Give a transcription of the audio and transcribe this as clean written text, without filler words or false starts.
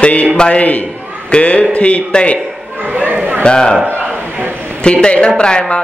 ទី3គឺធីតិ បាទ ធីតិហ្នឹងប្រែមក